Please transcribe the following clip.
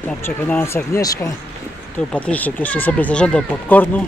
Tam czeka na nas Agnieszka. Tu Patryczek jeszcze sobie zażądał popcornu.